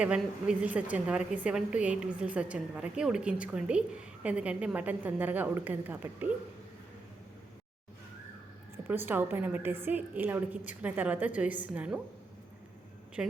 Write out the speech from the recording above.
7 whistles వచ్చేంత వరకు, 7 to 8 whistles వచ్చేంత వరకు ఉడికించుకోండి. ఎందుకంటే మటన్ తొందరగా ఉడకదు కాబట్టి. ఇప్పుడు స్టవ్ పైన పెట్టేసి ఇలా ఉడికించుకున్న తర్వాత చూపిస్తున్నాను చూడండి.